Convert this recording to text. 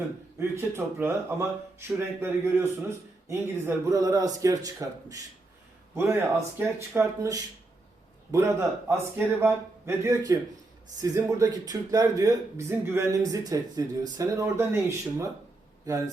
Ülke toprağı ama şu renkleri görüyorsunuz. İngilizler buralara asker çıkartmış. Buraya asker çıkartmış. Burada askeri var ve diyor ki sizin buradaki Türkler diyor bizim güvenliğimizi tehdit ediyor. Senin orada ne işin var? Yani.